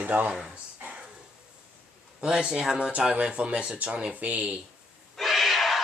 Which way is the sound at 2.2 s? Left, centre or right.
Centre.